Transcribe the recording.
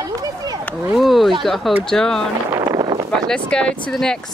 Oh, you got to hold on. Right, let's go to the next.